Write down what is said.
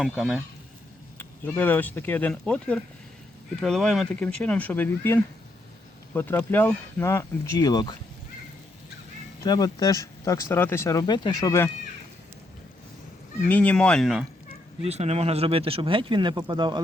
Рамками. Зробили ось такий один отвір і проливаємо таким чином, щоб біпін потрапляв на бджілок. Треба теж так старатися робити, щоб мінімально. Звісно, не можна зробити, щоб геть він не попадав, але